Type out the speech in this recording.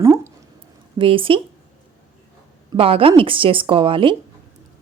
వేసి బాగా మిక్స్ చేసుకోవాలి.